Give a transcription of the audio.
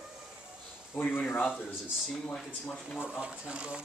When you're out there, does it seem like it's much more up-tempo?